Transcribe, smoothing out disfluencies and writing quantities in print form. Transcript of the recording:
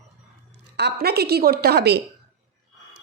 আপনাকে কি করতে হবে?